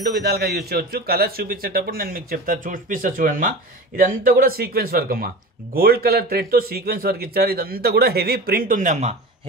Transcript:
రెండు విధాలుగా యూజ్ చేయవచ్చు. కలర్స్ చూపించేటప్పుడు నేను మీకు చెప్తా, చూపిస్తా చూడండి మా. ఇదంతా కూడా సీక్వెన్స్ వర్క్ అమ్మా. గోల్డ్ కలర్ థ్రెడ్తో సీక్వెన్స్ వర్క్ ఇచ్చారు. ఇదంతా కూడా హెవీ ప్రింట్ ఉంది అమ్మా.